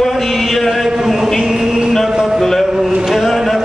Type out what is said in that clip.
وإياكم إن قتلهم كان.